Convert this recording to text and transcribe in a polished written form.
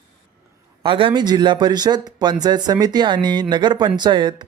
आगामी जिल्हा परिषद, पंचायत समिती आणि नगरपंचायत.